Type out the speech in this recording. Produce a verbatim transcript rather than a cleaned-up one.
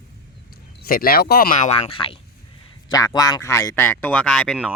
เสร็จแล้วก็มาวางไข่ จากวางไข่แตกตัวกลายเป็นหนอน